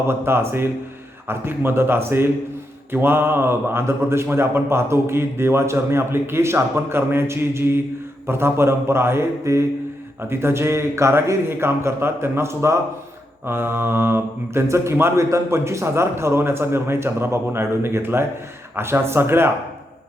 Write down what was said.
भत्ता असेल, आर्थिक मदत असेल किंवा आंध्र प्रदेशमध्ये आपण पाहतो की देवाचरणी आपले केश अर्पण करण्याची जी प्रथा परंपरा आहे, ते तिथं जे कारागीर हे काम करतात त्यांनासुद्धा त्यांचं किमान वेतन 25,000 ठरवण्याचा निर्णय चंद्राबाबू नायडूंनी घेतला आहे. अशा सगळ्या.